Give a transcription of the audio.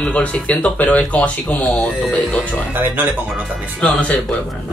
Gol 600, pero es como así como tope de tocho, ¿eh? A ver, no le pongo nota a Messi. No, no se le puede poner.